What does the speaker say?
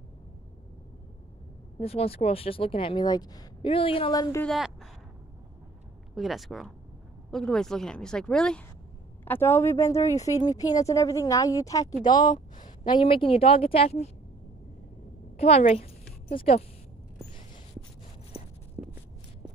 This one squirrel's just looking at me like, you really gonna let him do that? Look at that squirrel. Look at the way it's looking at me. It's like, really? After all we've been through, you feed me peanuts and everything. Now you attack your dog. Now you're making your dog attack me. Come on, Ray. Let's go.